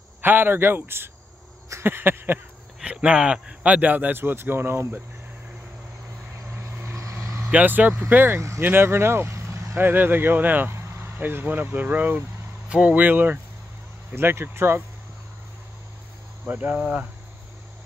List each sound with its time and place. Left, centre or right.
0.2 s a man's voice: right
1.7 s a sound: right
2.8 s speech: centre; by 5.0 s right
6.6 s vehicle: right
7.5 s speech: right
8.4 s a man's voice: right
16.4 s speech: right